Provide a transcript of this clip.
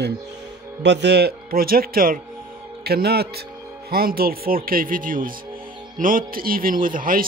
But the projector cannot handle 4K videos, not even with high.